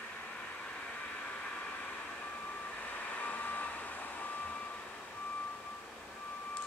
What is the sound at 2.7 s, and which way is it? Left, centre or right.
Vehicle, left.